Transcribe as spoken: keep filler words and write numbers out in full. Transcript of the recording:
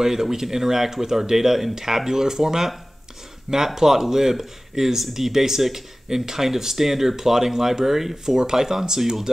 Way that we can interact with our data in tabular format. Matplotlib is the basic and kind of standard plotting library for Python, so you'll